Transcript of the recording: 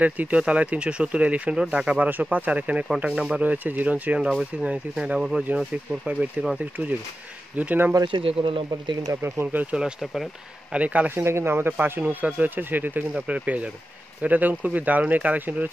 তৃতীয় তলায় 370 elephant road, Dhaka 1205। আর এখানে কন্ট্যাক্ট নাম্বার রয়েছে 03166969440 645831620। দুটি নাম্বার আছে, যে কোনো নাম্বারতে কিন্তু আপনারা ফোন করে চলে আসতে পারেন। আর এই কালেকশনটা কিন্তু আমাদের পাশে নুসরাত রয়েছে, সেটিতে কিন্তু আপনারা পেয়ে যাবেন। তো এটা দেখুন খুবই দারুণ এই কালেকশন রয়েছে।